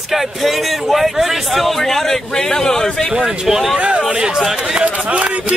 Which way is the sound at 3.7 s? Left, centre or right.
Right.